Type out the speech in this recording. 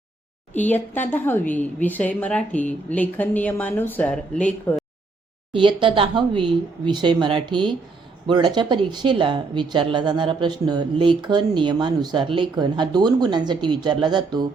इयत्ता 10वी, विषय मराठी, लेखन नियमानुसार लेखन. इयत्ता 10वी, विषय मराठी, बोर्डाच्या परीक्षेला विचारला जाणारा प्रश्न, लेखन नियमानुसार लेखन हा 2 गुणांसाठी विचारला जातो.